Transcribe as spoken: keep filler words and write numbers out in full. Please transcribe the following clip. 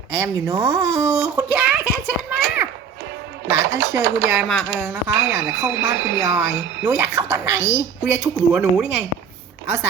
แอมอยู่เนาะคุณยายแค่เชิญมา หลานอัญเชิญคุณยายมาเองนะคะ อยากจะเข้าบ้านคุณยายหนูอยากเข้าตอนไหน คุณยายทุบหัวหนูนี่ไง เอาส